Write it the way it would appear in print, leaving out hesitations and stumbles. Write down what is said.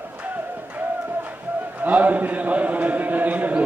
ஆரம்பத்தில் பார்த்துக் கொண்டிருக்கின்ற நிகழ்வு.